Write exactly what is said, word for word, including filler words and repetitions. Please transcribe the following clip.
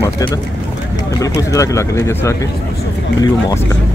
मस्जिद है, बिल्कुल उसी तरह की लग रही है जिस तरह के ब्लू मॉस्क है।